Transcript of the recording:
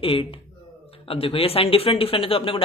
8। अब देखो ये sign different different है तो अपने को।